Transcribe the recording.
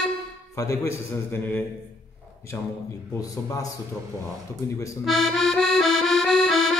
Fate questo senza tenere, diciamo, il polso basso troppo alto, quindi questo.